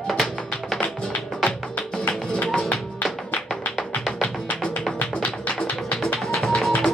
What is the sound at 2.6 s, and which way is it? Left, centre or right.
Music, left.